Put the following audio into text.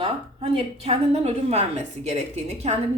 Hani kendinden ödün vermesi gerektiğini, kendini